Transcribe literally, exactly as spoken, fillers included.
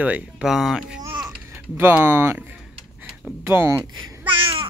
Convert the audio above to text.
Bonk. Bonk. Bonk.